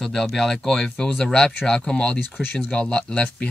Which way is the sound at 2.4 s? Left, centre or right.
Left.